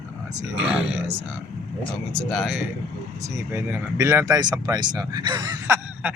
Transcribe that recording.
Sige, yes. Tungkol sa tayo eh. Sige, pwede naman. Bilan tayo isang price, no?